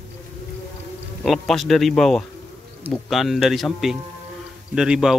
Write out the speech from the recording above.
Lepas dari bawah, bukan dari samping, dari bawah.